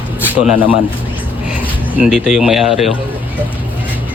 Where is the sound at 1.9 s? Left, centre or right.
Centre.